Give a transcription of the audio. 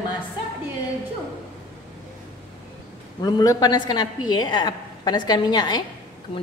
Masak dia, jom. Mula-mula panaskan api panaskan minyak.